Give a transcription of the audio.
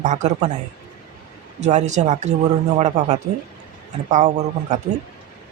भाकर पण आहे. ज्वारीच्या भाकरीबरोबर मी वडापाव खातोय आणि पावाबरोबर पण खातोय.